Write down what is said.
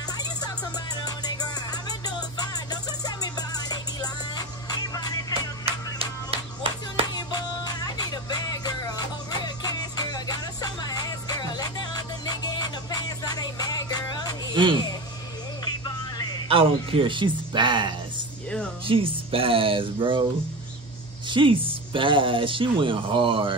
How you talk somebody on that grind? I've been doing fine. Don't come tell me about how they be lying. Keep on it to yourself, mama. What you need, boy? I need a bad girl, a real cash girl. Gotta show my ass, girl. Let that other nigga in the past, now they mad, girl. Yeah. Keep on it. I don't care. She's fast. Yeah. She's fast, bro. She's fast. She went hard.